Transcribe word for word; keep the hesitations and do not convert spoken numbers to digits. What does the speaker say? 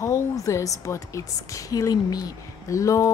All this, but it's killing me. Love.